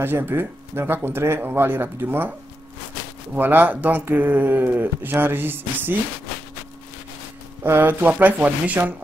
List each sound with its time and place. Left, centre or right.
0.0 s speech: right
3.3 s speech: right
7.6 s speech: right